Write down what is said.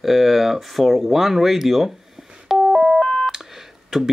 For one radio to be